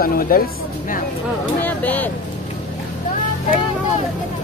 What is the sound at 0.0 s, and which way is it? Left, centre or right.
Speech, left.